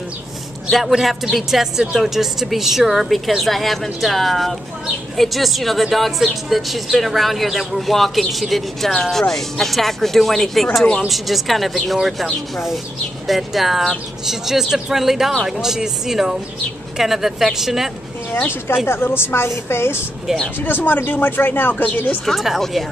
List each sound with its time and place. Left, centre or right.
0.7 s a woman's voice: centre
13.3 s speech: centre
18.4 s speech: left
20.6 s speech: left
22.2 s a woman's voice: centre